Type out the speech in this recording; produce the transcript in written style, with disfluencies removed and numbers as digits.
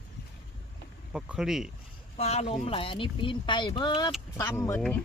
บรอกโคลี ฟ้าลมไหล อันนี้ปีนไปเบิด ซ้ำหมดนี่